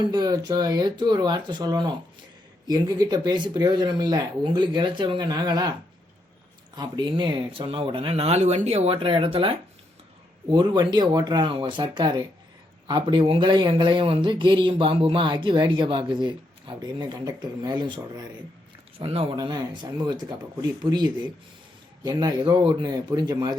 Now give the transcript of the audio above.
எதிர்த்து ஒரு வார்த்தை சொல்லணும். எங்ககிட்ட பேசி பிரயோஜனம் இல்லை, உங்களுக்கு இழைச்சவங்க நாங்களா அப்படின்னு சொன்ன உடனே 4 வண்டியை ஓட்டுற இடத்துல ஒரு வண்டியை ஓட்டுறான் அவங்க சர்க்காரு. அப்படி உங்களையும் எங்களையும் வந்து கீரியும் பாம்புமா ஆக்கி வேடிக்கை பார்க்குது அப்படின்னு கண்டக்டர் மேலும் சொல்கிறாரு. சொன்ன உடனே சண்முகத்துக்கு அப்போ புரியுது, என்ன ஏதோ ஒன்று புரிஞ்ச மாதிரி.